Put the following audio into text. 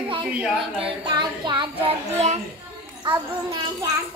अब मैं।